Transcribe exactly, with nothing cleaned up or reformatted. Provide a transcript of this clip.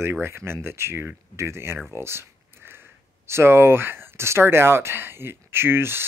Recommend that you do the intervals. So to start out, you choose